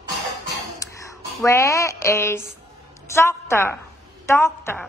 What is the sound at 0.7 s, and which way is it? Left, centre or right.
A woman's voice, centre.